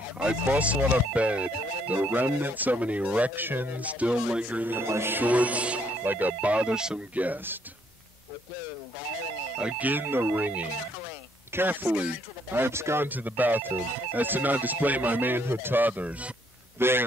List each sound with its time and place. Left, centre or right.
0.2 s speech: centre
4.7 s speech: right; by 7.0 s centre
7.2 s speech: right
9.6 s speech: centre
9.8 s speech: right
12.5 s speech: right; by 16.3 s centre
16.7 s speech: right